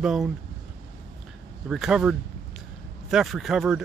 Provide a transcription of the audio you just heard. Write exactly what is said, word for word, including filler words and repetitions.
Boned. The recovered theft recovered.